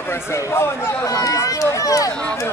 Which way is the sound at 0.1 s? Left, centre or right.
Left.